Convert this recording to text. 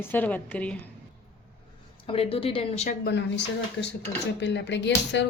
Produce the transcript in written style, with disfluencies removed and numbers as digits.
શરૂઆત કરીએ. આપણે દૂધી દાળનું શાક બનાવવાની શરૂઆત કરશું. તો જો પહેલાં આપણે ગેસ શરૂ.